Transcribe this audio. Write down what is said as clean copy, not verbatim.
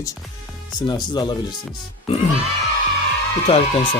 Sınavsız alabilirsiniz. Bu tarihten sonra.